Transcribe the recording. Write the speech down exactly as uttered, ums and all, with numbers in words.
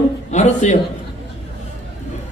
알았어요.